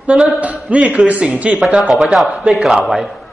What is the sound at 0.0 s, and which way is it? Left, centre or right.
A man's voice, right.